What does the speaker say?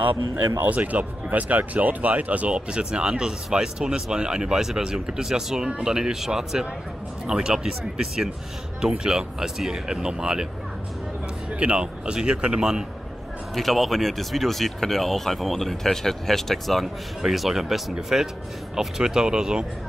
Haben, außer ich glaube, ich weiß gar nicht, Cloud White, also ob das jetzt ein anderes Weißton ist, weil eine weiße Version gibt es ja schon und eine schwarze. Aber ich glaube, die ist ein bisschen dunkler als die normale. Genau, also hier könnte man, ich glaube auch, wenn ihr das Video seht, könnt ihr auch einfach mal unter den Hashtag sagen, welches euch am besten gefällt, auf Twitter oder so.